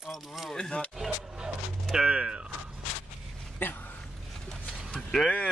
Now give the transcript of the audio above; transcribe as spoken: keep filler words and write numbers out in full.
On the road, not. Yeah. Yeah.